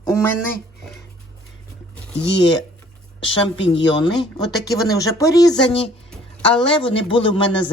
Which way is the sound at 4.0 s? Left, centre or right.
Centre.